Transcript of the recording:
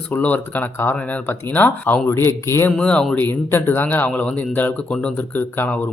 சொல்ல வரதுக்கான காரணம் என்னன்னு பார்த்தீங்கன்னா, அவங்களுடைய கேமு, அவங்களுடைய இன்டென்ட் தாங்க அவங்கள வந்து இந்த அளவுக்கு கொண்டு வந்திருக்கிறதுக்கான ஒரு